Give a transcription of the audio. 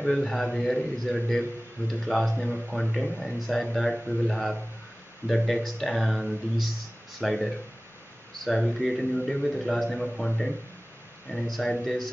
We will have here is a div with the class name of content. Inside that we will have the text and these slider. So I will create a new div with the class name of content, and inside this